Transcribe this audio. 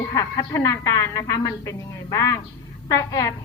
ค่ะพัฒนาการนะคะมันเป็นยังไงบ้าง แต่แอบ